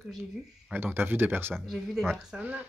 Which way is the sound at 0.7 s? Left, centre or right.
Right.